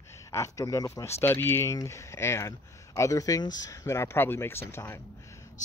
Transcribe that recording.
After I'm done with my studying and other things, then I'll probably make some time.